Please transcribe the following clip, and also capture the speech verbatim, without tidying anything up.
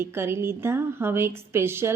કરી લીધા. હવે એક સ્પેશિયલ.